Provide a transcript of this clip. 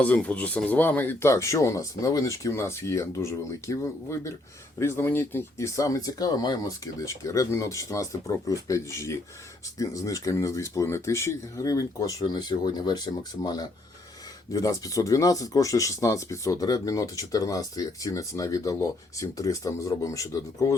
Магазин Фуджисем з вами. І так, що у нас? Новиночки у нас є дуже великий вибір різноманітний. І саме цікаве, маємо скидочки. Redmi Note 14 Pro Plus 5G. Знижка мінус 2,5 тисячі гривень. Коштує на сьогодні версія максимальна 12512, коштує 16500. Redmi Note 14, акційна ціна від Allo 7300, ми зробимо ще додаткову.